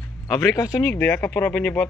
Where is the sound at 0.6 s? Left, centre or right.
Left.